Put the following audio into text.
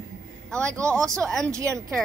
I like also MGM characters.